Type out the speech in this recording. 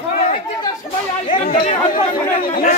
एक दिन का समय।